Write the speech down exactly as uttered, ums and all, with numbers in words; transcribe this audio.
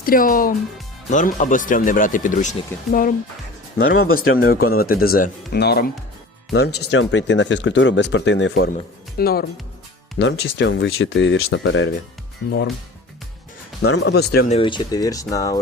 Стрьом. Норм або стрьом не брати підручники. Норм. Норм або стрьом не виконувати Д З. Норм. Норм чи стрьом прийти на фізкультуру без спортивної форми. Норм. Норм чи стрьом вивчити вірш на перерві. Норм. Норм або стрьом не вивчити вірш на